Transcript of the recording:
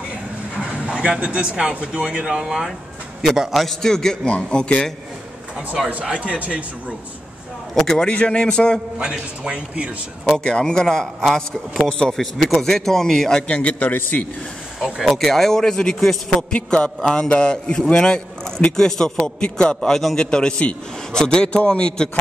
You got the discount for doing it online? Yeah, but I still get one, okay? I'm sorry, sir. I can't change the rules. Okay, what is your name, sir? My name is Dwayne Peterson. Okay, I'm gonna ask post office because they told me I can get the receipt. Okay. Okay, I always request for pickup, and when I request for pickup, I don't get the receipt. So they told me to come.